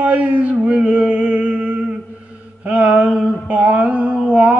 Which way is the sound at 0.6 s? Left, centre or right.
Centre.